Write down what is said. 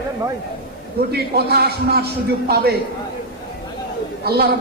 দুটি কথা শোনার সুযোগ পাবে। আল্লাহ।